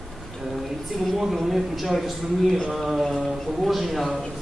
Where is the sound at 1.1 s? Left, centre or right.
Centre.